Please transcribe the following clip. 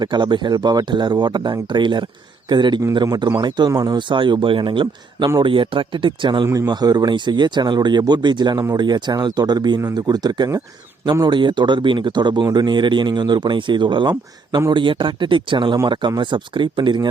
கலப்பைகள், power tiller, water tank, trailer, கதிரடி மிந்திரம் மற்றும் அனைத்து விதமான விவசாய உபகரணங்களும் நம்மளுடைய Tractor Tech channel மூலியமாக விற்பனை செய்ய சேனலுடைய போர்ட் பேஜில் நம்மளுடைய சேனல் தொடர்பு எண் வந்து கொடுத்துருக்காங்க. நம்மளுடைய தொடர்பு எண்ணுக்கு தொடர்பு கொண்டு நேரடியாக நீங்கள் வந்து விற்பனை செய்து கொள்ளலாம். நம்மளுடைய டிராக்டர்டெக் சேனலை மறக்காமல் சப்ஸ்கிரைப் பண்ணிடுங்க.